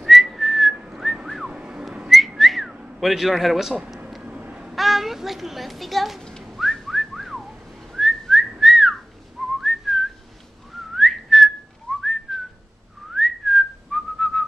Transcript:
When did you learn how to whistle? Like a month ago.